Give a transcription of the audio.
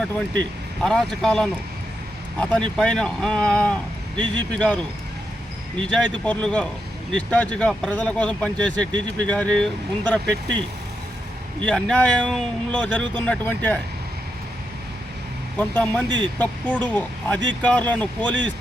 అటువంటి అరాచకాలను అతని పైన డీజీపీ గారు నిజాయితీ పరులుగా, నిష్ఠాచిగా ప్రజల కోసం పనిచేసే డీజీపీ గారి ముందర పెట్టి ఈ అన్యాయంలో జరుగుతున్నటువంటి కొంతమంది తప్పుడు అధికారులను పోలీస్.